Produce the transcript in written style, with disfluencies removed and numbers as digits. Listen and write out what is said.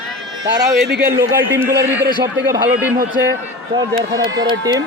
তারাও এদিকে লোকাল টিমগুলোর ভিতরে সব থেকে ভালো টিম হচ্ছে চর জেরখানার চরের টিম।